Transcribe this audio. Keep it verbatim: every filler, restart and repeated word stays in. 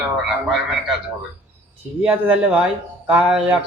হবে না, পারবেন কাজ হবে। ঠিকই আছে তাহলে ভাই। কা-